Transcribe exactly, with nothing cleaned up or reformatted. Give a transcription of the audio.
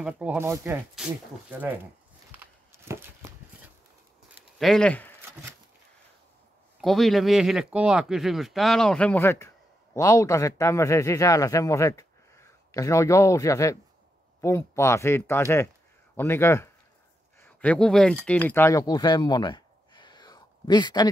Mä tuohon oikein istuskelen. Teille koville miehille kova kysymys. Täällä on semmoset lautaset tämmöisen sisällä, semmoset, ja siinä on jousi ja se pumppaa siitä, tai se on niinkö se joku venttiili tai joku semmonen. Mistä